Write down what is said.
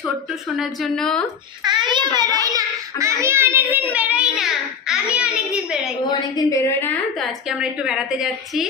ছোট্ট শোনার জন্য। আমিও বেরোই না, আমি অনেকদিন বেরোই না, আমি অনেকদিন বেরোই। ও অনেকদিন বেরোয় না, তো আজকে আমরা একটু বেড়াতে যাচ্ছি।